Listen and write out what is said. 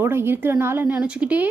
இருக்கிறனால நினைச்சுக்கிட்டே.